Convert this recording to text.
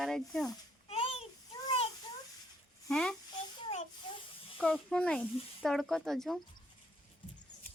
કરે જો. હે, કશું નહીં, તડકો તો જો.